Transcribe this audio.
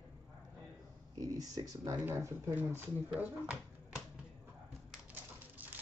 86 of 99 for the Penguins, Sidney Crosby.